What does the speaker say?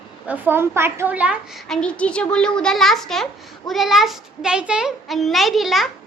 Form पाठवला आणि teacher बोलले उद्या लास्ट आहे, उद्या लास्ट द्यायचं आहे आणि नाही दिला.